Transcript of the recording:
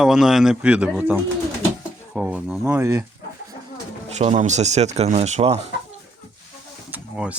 Вона і не піде, бо там холодно. Ну і що нам сусідка знайшла? Ось.